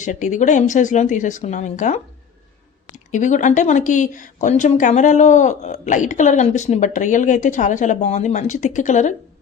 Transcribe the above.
Shirt. ఇది కూడా ఎం సైజ్లో తీసేసుకున్నాం. ఇంకా ఇవి కూడా అంటే మనకి కొంచెం కెమెరాలో లైట్ కలర్ కనిపిస్తుంది, బట్ రియల్గా అయితే చాలా చాలా బాగుంది. మంచి థిక్ కలర్.